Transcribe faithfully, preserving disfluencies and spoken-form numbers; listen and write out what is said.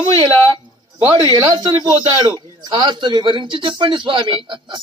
ఎలా, వాడు ఎలా చనిపోతాడు కాస్త వివరించి చెప్పండి స్వామి.